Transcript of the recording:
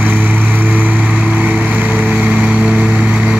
(no speech)